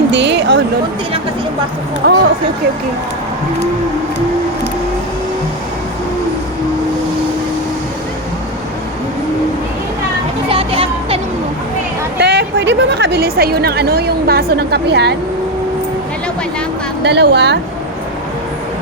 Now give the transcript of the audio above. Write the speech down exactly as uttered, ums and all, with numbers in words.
Hindi. Oh, Lord. Kunti lang kasi yung baso ko. Oh, okay, okay, okay. Ito si ate, ang tanong mo. Te, pwede ba makabili sa'yo ng ano, yung baso ng kapihan? Dalawa lang, ma'am. Dalawa?